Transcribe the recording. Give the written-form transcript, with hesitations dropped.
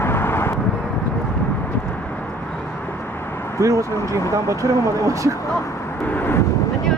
브이로그 촬영 중입니다. 한번 촬영 한번 해보시고.